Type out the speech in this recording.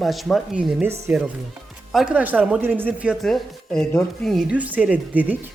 Açma iğnemiz yer alıyor. Arkadaşlar, modelimizin fiyatı 4700 TL dedik.